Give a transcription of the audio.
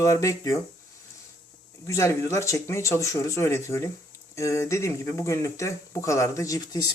Bekliyor. Güzel videolar çekmeye çalışıyoruz, öyle söyleyeyim. Dediğim gibi bugünlük de bu kadardı. GPT.